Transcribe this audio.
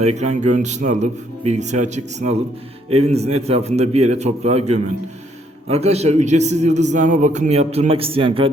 Ekran görüntüsünü alıp, bilgisayar çıktısını alıp evinizin etrafında bir yere toprağa gömün. Arkadaşlar, ücretsiz yıldızname bakımı yaptırmak isteyen kardeşlerim.